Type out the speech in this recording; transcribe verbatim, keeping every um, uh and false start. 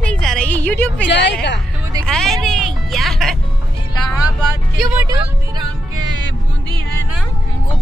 नहीं जा रहा, ये यूट्यूब पे जाएगा। तो अरे यार इलाहाबाद के क्यों मोटू? हल्दीराम के बूंदी है ना, वो।